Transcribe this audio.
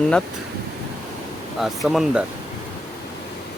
জান্নাত আর সমন্দর।